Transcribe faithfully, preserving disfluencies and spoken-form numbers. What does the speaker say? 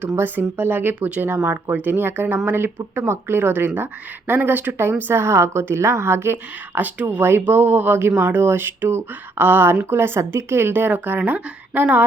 ತುಂಬ ಸಿಂಪಲ್ಲಾಗೇ ಪೂಜೆನ ಮಾಡ್ಕೊಳ್ತೀನಿ. ಯಾಕಂದರೆ ನಮ್ಮನೇಲಿ ಪುಟ್ಟ ಮಕ್ಕಳಿರೋದ್ರಿಂದ ನನಗಷ್ಟು ಟೈಮ್ ಸಹ ಆಗೋದಿಲ್ಲ. ಹಾಗೆ ಅಷ್ಟು ವೈಭವವಾಗಿ ಮಾಡುವಷ್ಟು ಅನುಕೂಲ ಸದ್ಯಕ್ಕೆ ಇಲ್ಲದೆ ಇರೋ ಕಾರಣ ನಾನು.